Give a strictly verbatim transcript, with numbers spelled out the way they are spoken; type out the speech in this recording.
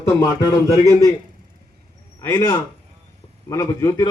మొత్తం మాట్లాడడం జరిగింది. అయినా మనకు జ్యోతిరావు.